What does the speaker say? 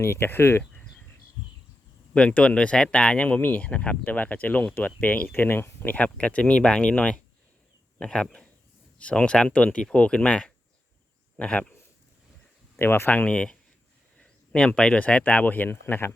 นี่ก็คือ เบื้องต้นโดยสายตายังบ่มีนะครับ แต่ว่าก็จะลงตรวจแปลงอีกเทื่อนึงนี่ครับก็จะมีบางนิดหน่อย นะครับ สองสามต้นที่โผล่ขึ้นมานะครับ แต่ว่าฟังนี้ แนมไปโดยสายตาบ่เห็นนะครับ